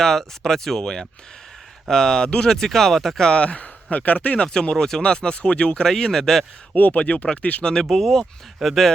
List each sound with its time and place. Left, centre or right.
0.0 s speech: centre
3.2 s speech: left
4.4 s speech: centre
5.9 s speech: centre
6.7 s speech: left
7.0 s speech: left
7.6 s speech: centre